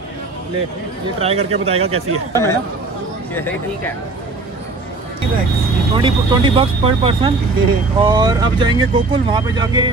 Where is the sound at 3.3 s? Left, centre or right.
Centre.